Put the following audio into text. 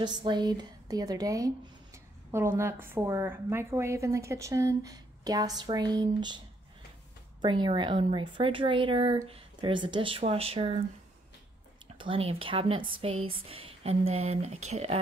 Just laid the other day. Little nook for microwave in the kitchen, gas range, bring your own refrigerator. There's a dishwasher, plenty of cabinet space, and then a